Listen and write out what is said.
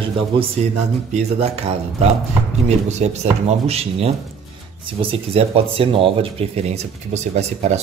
Ajudar você na limpeza da casa, tá? Primeiro você vai precisar de uma buchinha. Se você quiser, pode ser nova de preferência, porque você vai separar